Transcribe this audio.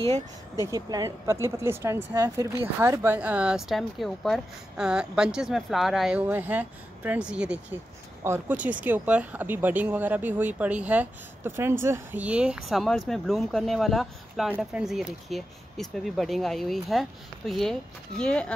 ये देखिए प्लांट पतली पतली स्टेम्स हैं, फिर भी हर स्टेम के ऊपर बंचेस में फ्लावर आए हुए हैं। फ्रेंड्स ये देखिए, और कुछ इसके ऊपर अभी बडिंग वगैरह भी हुई पड़ी है। तो फ्रेंड्स ये समर्स में ब्लूम करने वाला प्लांट है। फ्रेंड्स ये देखिए इस पर भी बडिंग आई हुई है। तो ये।